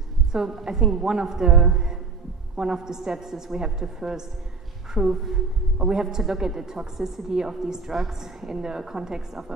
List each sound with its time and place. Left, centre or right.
0.3 s a woman's voice: centre